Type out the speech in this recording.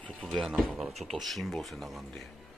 外出やなあかんからちょっと辛抱せなあかんで。